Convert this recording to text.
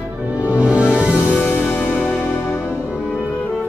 (no speech)